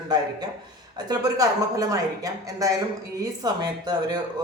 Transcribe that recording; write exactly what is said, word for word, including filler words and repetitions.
ഉണ്ടായിരിക്കാം, ചിലപ്പോൾ ഒരു കർമ്മഫലമായിരിക്കാം. എന്തായാലും ഈ സമയത്ത് അവർ.